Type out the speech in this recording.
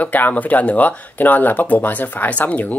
Webcam ở phía trên nữa, cho nên là bắt buộc bạn sẽ phải sắm những.